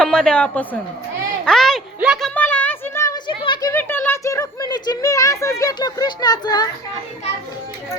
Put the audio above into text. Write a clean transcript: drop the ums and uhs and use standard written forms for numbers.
देवापासून. I लका, मला अशी नाव शिकवा की विठ्ठलाची, रुक्मिणीची. मी असंच घेतलं कृष्णाचं.